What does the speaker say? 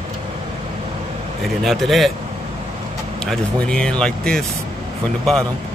And then after that, I just went in like this from the bottom.